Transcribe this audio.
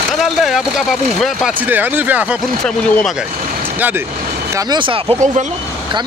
Ann al dèyè a pou kapab ouvè pati dèyè a. Ann rive avan pou nou fè moun yo wè yon bagay. Gade, kamyon sa, poko ouvè l non. Kamyon.